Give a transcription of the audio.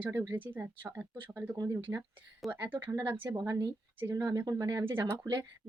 6টায় উঠেছি, তো এত সকালে তো কোনোদিন উঠি না। তো এত ঠান্ডা লাগছে বলার নেই, সেই জন্য আমি এখন মানে আমি যে জামা খুলে।